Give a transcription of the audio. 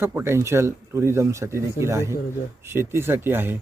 Potential टुरिझमसाठी देखील आहे, शेतीसाठी आहे.